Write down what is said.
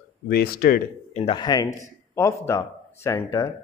Vested in the hands of the center.